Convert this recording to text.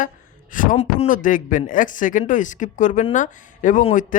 সম্পূর্ণ দেখবেন, এক সেকেন্ডও স্কিপ করবেন না। এবং ওই